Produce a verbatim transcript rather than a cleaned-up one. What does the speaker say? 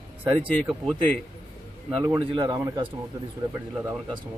సరిచేయకపోతే నల్గొండ జిల్లా రావణ కాష్టం అవుతుంది, సూర్యాపేట జిల్లా రావణ కాష్టం.